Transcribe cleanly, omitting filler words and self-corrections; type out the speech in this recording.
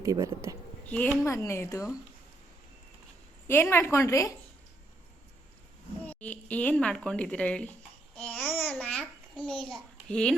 ಬರುತ್ತೆ. ಏನು ಮಗ್ನೆ ಇದು? ಏನು ಮಾಡ್ಕೊಂಡ್ರಿ? ಏನು ಮಾಡ್ಕೊಂಡಿದ್ದೀರಾ ಹೇಳಿ? ಏನು?